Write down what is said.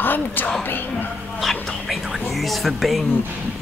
I'm dobbing. I'm dobbing on yous for being.